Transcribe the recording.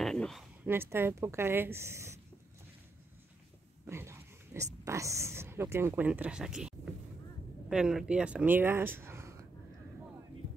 No, en esta época es, bueno, es paz lo que encuentras aquí. Buenos días, amigas.